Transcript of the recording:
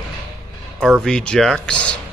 RV jacks.